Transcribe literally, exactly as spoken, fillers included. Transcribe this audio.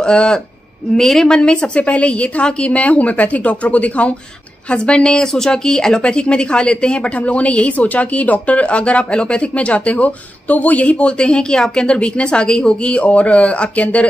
आ, मेरे मन में सबसे पहले ये था कि मैं होम्योपैथिक डॉक्टर को दिखाऊं। हस्बैंड ने सोचा कि एलोपैथिक में दिखा लेते हैं, बट हम लोगों ने यही सोचा कि डॉक्टर अगर आप एलोपैथिक में जाते हो तो वो यही बोलते हैं कि आपके अंदर वीकनेस आ गई होगी और आपके अंदर।